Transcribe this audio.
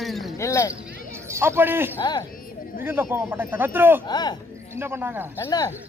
இல்லை. அப்படி மிகுந்த கோபம் படைத்த கத்ரு என்ன பண்ணாங்க? என்ன?